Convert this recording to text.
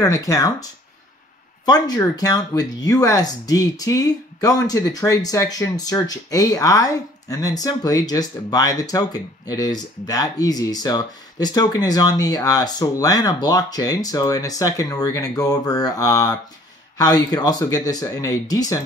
An account, fund your account with USDT, go into the trade section, search AEYE, and then simply just buy the token. It is that easy. So this token is on the Solana blockchain. So in a second, we're going to go over how you could also get this in a decentralized.